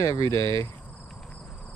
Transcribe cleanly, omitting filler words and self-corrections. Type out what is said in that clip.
Every day.